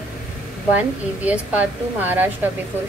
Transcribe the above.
1. EVS Part 2 Maharashtra before.